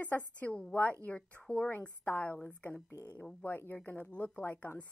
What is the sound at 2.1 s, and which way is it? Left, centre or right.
Speech, left.